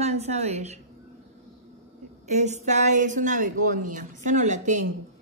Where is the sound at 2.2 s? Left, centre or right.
Right.